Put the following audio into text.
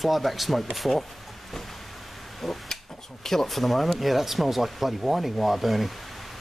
Flyback smoke before. Oh, so I'll kill it for the moment. Yeah, that smells like bloody winding wire burning.